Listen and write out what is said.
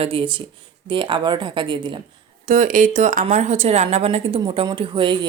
দিয়েছি, দিয়ে আবারও ঢাকা দিয়ে দিলাম। তো এই তো আমার হচ্ছে রান্নাবান্না কিন্তু মোটামুটি হয়ে গিয়েছে।